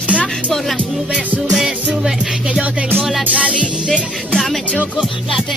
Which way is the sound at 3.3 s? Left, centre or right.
Right.